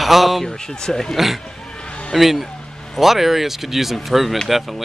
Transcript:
Up here, I should say. I mean, a lot of areas could use improvement, definitely.